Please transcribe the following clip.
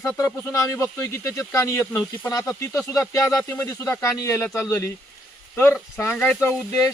17 पासून आम्ही बघतोय की त्याच्यात कानी येत नव्हती, पण आता तिथं सुद्धा त्या जातीमध्ये सुद्धा कानी यायला चालू झाली. तर सांगायचा उद्देश.